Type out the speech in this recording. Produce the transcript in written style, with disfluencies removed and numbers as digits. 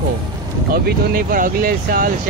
अभी तो नहीं पर अगले साल।